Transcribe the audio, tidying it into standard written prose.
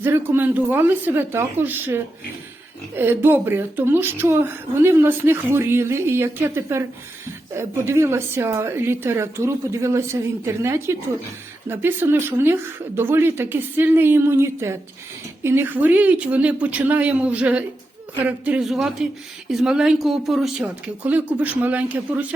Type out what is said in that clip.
Зарекомендували себе також добре, тому що вони в нас не хворіли, і як я тепер подивилася літературу, подивилася в інтернеті, то написано, що в них доволі таки сильний імунітет. І не хворіють вони, починаємо вже характеризувати із маленького поросятки. Коли купиш маленьке порося,